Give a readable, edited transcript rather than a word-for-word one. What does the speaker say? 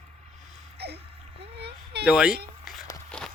જો.